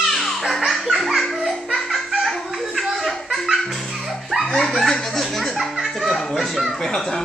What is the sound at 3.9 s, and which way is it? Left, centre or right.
Music, centre.